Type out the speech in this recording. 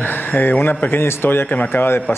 Una pequeña historia que me acaba de pasar.